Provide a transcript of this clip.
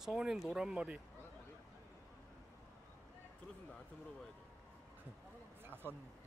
성훈이 노란 머리. 트롯은 나한테 물어봐야죠. 사선.